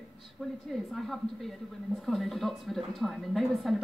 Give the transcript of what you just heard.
Well, it is. I happened to be at a women's college at Oxford at the time, and they were celebrating.